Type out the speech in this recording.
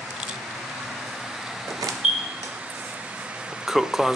Coat closet.